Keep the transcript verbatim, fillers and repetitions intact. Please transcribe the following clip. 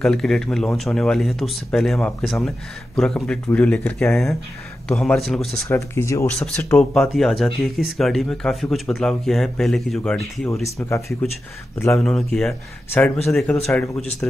कल की डेट में लॉन्च होने वाली है, तो उससे पहले हम आपके सामने पूरा कंप्लीट वीडियो लेकर के आए हैं। तो हमारे चैनल को सब्सक्राइब कीजिए। और सबसे टॉप बात ये आ जाती है कि इस गाड़ी में काफ़ी कुछ बदलाव किया है, पहले की जो गाड़ी थी और इसमें काफ़ी कुछ बदलाव इन्होंने किया है। साइड में से देखा तो साइड में कुछ इस तरह।